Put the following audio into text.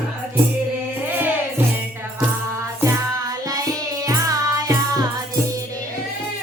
રે. ભેટવા ત્યાં લઈ આયા રે.